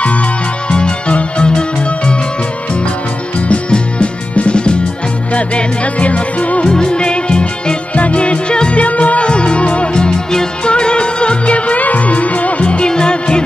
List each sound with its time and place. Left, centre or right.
0.7 s music: left
3.3 s music: left
6.7 s music: left